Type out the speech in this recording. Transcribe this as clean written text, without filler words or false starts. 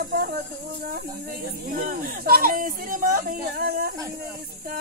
పార్వతుగా నీవే ఇస్తా, సిరిమామయ్యగా నీవే ఇస్తా.